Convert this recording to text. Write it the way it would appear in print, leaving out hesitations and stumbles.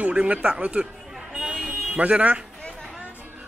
Dia mengetak lutut. Macam mana?